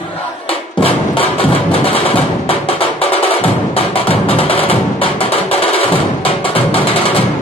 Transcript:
(no speech)